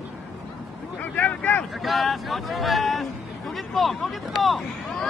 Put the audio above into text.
Go, Devin, go! Pass, watch the pass. Go get the ball, go get the ball.